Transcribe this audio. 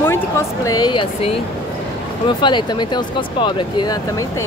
Muito cosplay, assim. Como eu falei, também tem os cospobre aqui, né? Também tem.